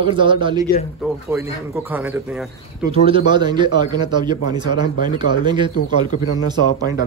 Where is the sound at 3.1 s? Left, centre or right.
Centre.